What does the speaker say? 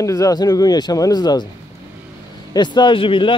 Rızasına uygun yaşamanız lazım. Estağfirullah.